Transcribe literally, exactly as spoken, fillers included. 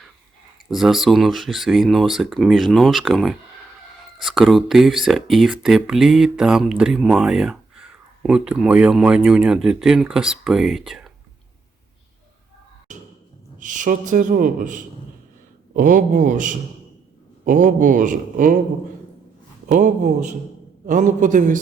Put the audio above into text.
Засунувши свій носик між ножками, скрутився і в теплі там дрімає. От моя манюня дитинка спить. Що ти робиш? О Боже, о Боже, о, Б- о Боже. Ану подивись.